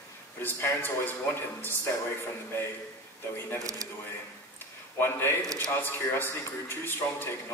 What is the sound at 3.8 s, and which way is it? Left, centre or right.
Speech, right.